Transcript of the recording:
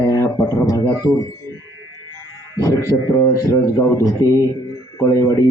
या पठार भागातून श्री क्षेत्र शिरसगाव धोटे, कोळेवाडी.